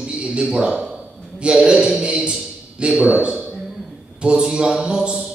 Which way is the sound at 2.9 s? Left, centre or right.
Right.